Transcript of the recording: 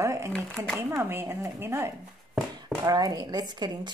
And you can email me and let me know. Alrighty, let's get into